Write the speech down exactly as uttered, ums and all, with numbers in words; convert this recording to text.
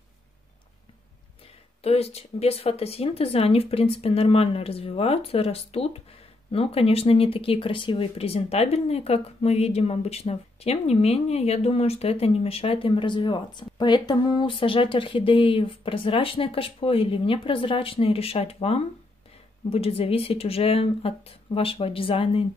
То есть без фотосинтеза они, в принципе, нормально развиваются, растут, но, конечно, не такие красивые и презентабельные, как мы видим обычно. Тем не менее, я думаю, что это не мешает им развиваться. Поэтому сажать орхидеи в прозрачное кашпо или в непрозрачное решать вам. Будет зависеть уже от вашего дизайна.